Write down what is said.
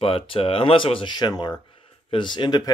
But unless it was a Schindler, because